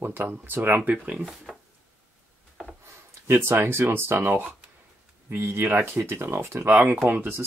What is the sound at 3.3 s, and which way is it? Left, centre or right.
Speech, right.